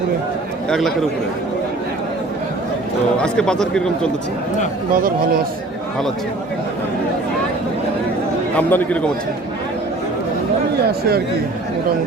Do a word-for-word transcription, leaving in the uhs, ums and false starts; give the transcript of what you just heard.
এক লাখের উপরে। তো আজকে বাজার কিরকম চলতেছে? বাজার ভালো আছে। ভালো আছে। আমদানি কিরকম হচ্ছে? আছে আর কি মোটামুটি।